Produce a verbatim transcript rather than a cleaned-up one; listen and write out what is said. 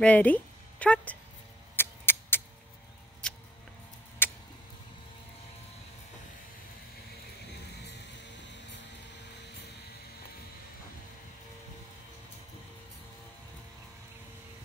Ready? Trot.